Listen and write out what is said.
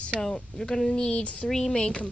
So you're going to need three main